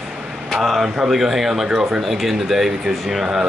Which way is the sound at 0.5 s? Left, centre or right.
Centre.